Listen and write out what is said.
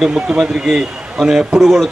ముఖ్యమంత్రికి మనం ఎప్పుడు కూడా.